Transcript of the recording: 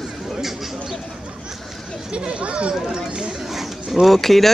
Okie.